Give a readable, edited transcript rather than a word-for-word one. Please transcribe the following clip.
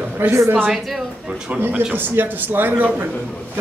Right here, Lindsay. Slide it open. You have to slide it open.